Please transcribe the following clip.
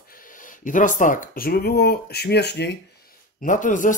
I teraz tak, żeby było śmieszniej, na ten zestaw.